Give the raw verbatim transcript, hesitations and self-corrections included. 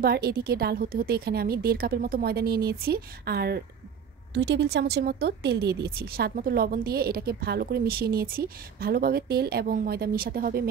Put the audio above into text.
এবার এদিকে ডাল হতে হতে এখানে আমি দেড় কাপের মতো ময়দা নিয়ে নিয়েছি আর দুই টেবিল চামচের মতো তেল দিয়ে দিয়েছি। স্বাদ মতো লবণ দিয়ে এটাকে ভালো করে মিশিয়ে নিয়েছি। ভালোভাবে তেল এবং ময়দা মিশাতে হবে।